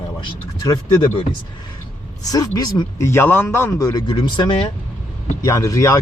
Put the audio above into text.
Başladık. Trafikte de böyleyiz. Sırf biz yalandan böyle gülümsemeye, yani riya.